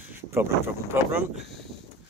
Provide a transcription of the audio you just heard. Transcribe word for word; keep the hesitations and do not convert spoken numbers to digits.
Problem, problem, problem.